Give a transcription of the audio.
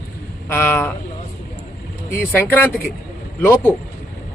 ఈ సంక్రాంతికి లోపు.